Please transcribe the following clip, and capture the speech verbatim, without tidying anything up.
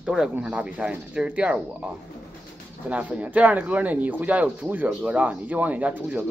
都在工棚打比赛呢。这是第二窝啊，跟大家分享这样的鸽呢，你回家有煮雪鸽子啊，你就往你家煮雪鸽。